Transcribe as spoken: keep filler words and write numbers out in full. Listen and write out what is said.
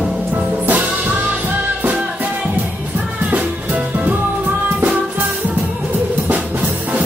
Sun lights up the daytime, moon lights up the night.